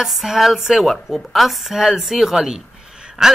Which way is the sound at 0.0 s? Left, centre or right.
Centre.